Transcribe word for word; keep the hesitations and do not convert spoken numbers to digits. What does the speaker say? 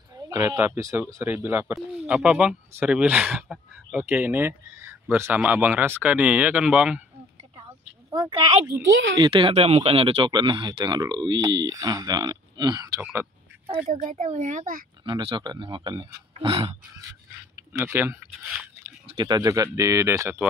Kereta api Seribilah. Apa Bang? Seribilah. Oke, ini bersama Abang Raska nih, ya kan Bang? Ih, tengok tengok mukanya ada coklat nih. Tengok dulu. Wih, ah, tengok nih. Hmm, coklat. Oh, coklat apa? Ada coklat nih makannya. Oke. Kita jegat di Desa Tua.